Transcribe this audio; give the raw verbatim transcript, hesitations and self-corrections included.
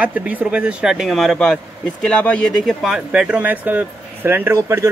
मात्र बीस रुपए से स्टार्टिंग हमारे पास। इसके अलावा ये देखिए पेट्रोमैक्स का सिलेंडर के ऊपर जो।